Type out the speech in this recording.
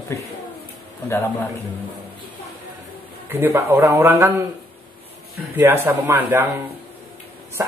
Lebih mendalam lagi. Gini Pak, orang-orang kan biasa memandang.